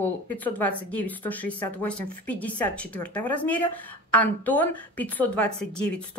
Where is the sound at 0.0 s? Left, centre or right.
Centre.